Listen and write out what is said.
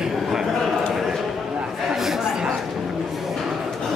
はい、それで。